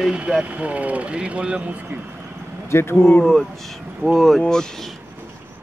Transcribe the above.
এই দেখো, দেরি করলে মুশকিল। জেঠুর পোচ। পোচ।